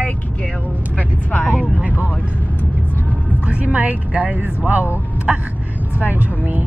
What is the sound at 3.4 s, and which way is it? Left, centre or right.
Speech, right.